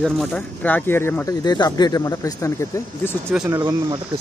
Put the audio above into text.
ఇదనమాట track area అన్నమాట. ఇదైతే అప్డేట్ అనమాట ప్రస్తుతానికైతే. ఇది సిచ్యువేషన్ ఎలా ఉందన్నమాట.